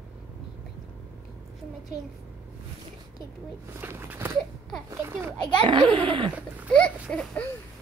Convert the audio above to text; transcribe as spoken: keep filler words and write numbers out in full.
It's my chance. I can do it. I got you. I got you.